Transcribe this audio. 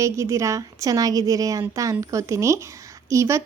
ಹೇಗಿದ್ದೀರಾ? ಚೆನ್ನಾಗಿದ್ದೀರಿ ಅಂತ ಅಂದ್ಕೋತೀನಿ. ಇವತ್ತು.